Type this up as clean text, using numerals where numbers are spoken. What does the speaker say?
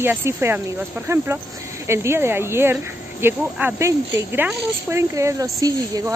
Y así fue, amigos. Por ejemplo, el día de ayer llegó a 20 grados, pueden creerlo, sí, llegó.